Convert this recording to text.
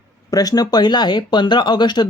प्रश्न पहिला आहे, 15 ऑगस्ट.